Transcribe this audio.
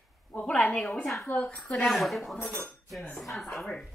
我不来那个，我想喝点我的葡萄酒，看啥味儿。